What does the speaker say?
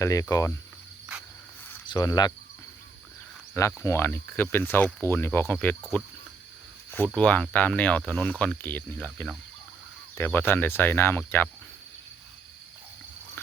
ะเลก่อน ส่วนหลักฮั้วนี่คือเป็นเสาปูนนี่ พ่อคำเพชรขุดวางตามแนวถนนคอนกรีตนี่ล่ะพี่น้อง แต่บ่ทันได้ใส่หนามหมากจับ